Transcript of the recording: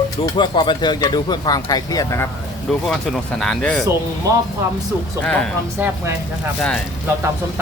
ดูเพื่อความบันเทิงอย่าดูเพื่อความคลายเครียดนะครับ ดูเพื่อความสนุกสนานเด้อ ส่งมอบความสุขส่งมอบความแซ่บไงนะครับ ใช่ เราตำส้มต